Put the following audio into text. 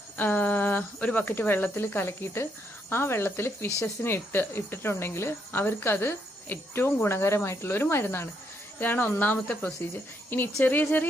ഒരു ബക്കറ്റ് വെള്ളത്തിൽ കലക്കിയിട്ട് ആ വെള്ളത്തിൽ ഫിഷസിനെ ഇട്ടിട്ടുണ്ടെങ്കിൽ അവർക്കത് ഏറ്റവും ഗുണകരമായിട്ടുള്ളൊരു മരുന്നാണ്. ഇതാണ് ഒന്നാമത്തെ പ്രൊസീജിയർ. ഇനി ചെറിയ ചെറിയ